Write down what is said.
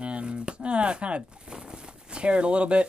And kind of tear it a little bit.